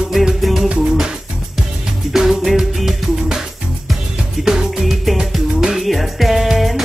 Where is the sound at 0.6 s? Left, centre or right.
Centre.